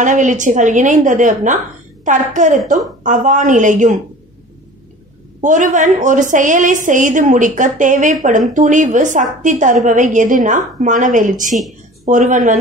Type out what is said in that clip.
மனவெழுச்சிகள் இணைந்தது அப்படின்னா தற்கருத்தும் அவானிலையும். ஒருவன் ஒரு செயலை செய்து முடிக்க தேவைப்படும் துணிவு சக்தி தருபவை எதுனா மனவெழுச்சி. ஒருவன்